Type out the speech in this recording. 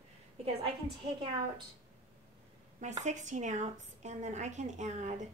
Because I can take out my 16 ounce and then I can add